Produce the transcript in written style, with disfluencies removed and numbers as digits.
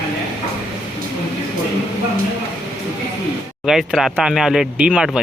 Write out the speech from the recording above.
Guys, तर आता आम्ही आलो डी मार्टमध्ये.